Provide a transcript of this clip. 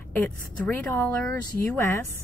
It's $3 US.